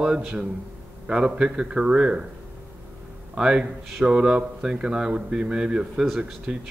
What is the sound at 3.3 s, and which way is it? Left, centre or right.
A man's voice, centre.